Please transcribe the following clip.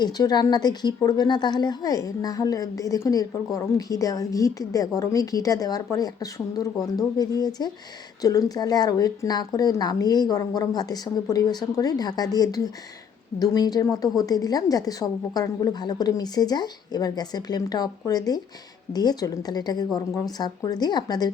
এঁচোড় রান্নাতে ঘি পড়বে না তাহলে হয় না হলে দেখুন এরপর গরম ঘি দেওয়া, গরমে ঘিটা দেওয়ার পরে একটা সুন্দর গন্ধও বেরিয়েছে। চলুন তাহলে আর ওয়েট না করে নামিয়েই গরম গরম ভাতের সঙ্গে পরিবেশন করে ঢাকা দিয়ে 2 মিনিটের মতো হতে দিলাম, যাতে সব উপকরণগুলো ভালো করে মিশে যায়। এবার গ্যাসের ফ্লেমটা অফ করে দিই, দিয়ে চলুন তাহলে এটাকে গরম গরম সার্ভ করে দিই আপনাদের।